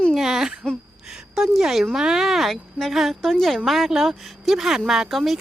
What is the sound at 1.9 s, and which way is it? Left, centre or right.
A woman's voice, centre.